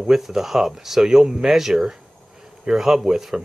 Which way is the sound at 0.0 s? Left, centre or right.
Centre.